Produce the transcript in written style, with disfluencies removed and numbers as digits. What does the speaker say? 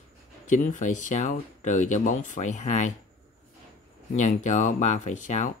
9,6 trừ cho 4,2 nhân cho 3,6.